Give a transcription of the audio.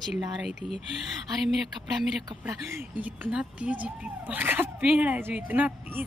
चिल्ला रही थी ये, अरे मेरा कपड़ा, मेरा कपड़ा। इतना तेज पीपल का पेड़ है जो इतना तेज।